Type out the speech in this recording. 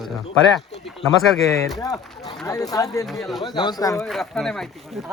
पर्या नमस्कार गे. नमस्कार.